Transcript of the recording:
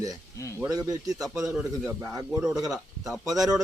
ఉడకబెట్టి తప్పదారి ఉడకింది. ఆ బ్యాగ్ కూడా ఉడకలా, తప్పదారి.